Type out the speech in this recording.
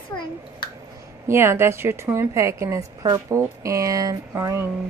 Yeah, that's your twin pack, and it's purple and orange.